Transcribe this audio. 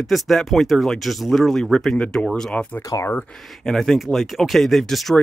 At that point, they're like just literally ripping the doors off the car. And I think like, okay, they've destroyed